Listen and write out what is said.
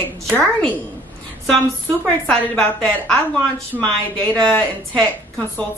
Journey. So I'm super excited about that. I launched my data and tech consulting.